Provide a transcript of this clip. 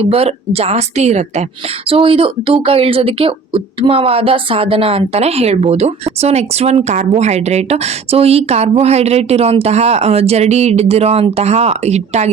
Fibre ಜಾಸ್ತಿ ಇರುತ್ತೆ. So ಇದು ತೂಕ ಇಳಿಸೋದಕ್ಕೆ ಉತ್ತಮವಾದ ಸಾಧನ ಅಂತಲೇ ಹೇಳ್ಬೋದು. So next one carbohydrate. So ಈ ಕಾರ್ಬೋಹೈಡ್ರೇಟ್ ಇರುವಂತಹ ಜರಡಿ ಹಿಡಿದಿರೋ ಅಂತಹ ಹಿಟ್ಟಾಗಿ.